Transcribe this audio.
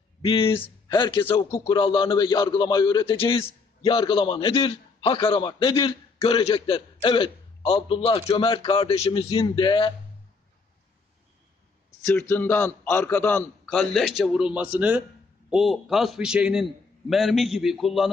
Biz herkese hukuk kurallarını ve yargılamayı öğreteceğiz. Yargılama nedir? Hak aramak nedir? Görecekler. Evet, Abdullah Cömert kardeşimizin de sırtından, arkadan kalleşçe vurulmasını, o gaz fişeğinin mermi gibi kullanılması.